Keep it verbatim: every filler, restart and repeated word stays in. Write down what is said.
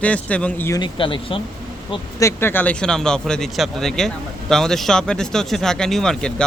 Test এবং unique collection, প্রত্যেকটা collection আমরা অফারে দিচ্ছি আপনাদেরকে। তো আমাদের শপ অ্যাড্রেসটা হচ্ছে ঢাকা নিউ মার্কেট।